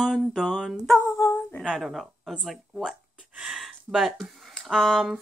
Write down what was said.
Dun, dun, and I don't know. I was like, what? But